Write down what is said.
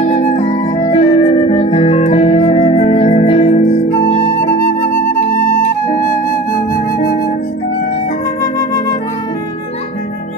(no speech)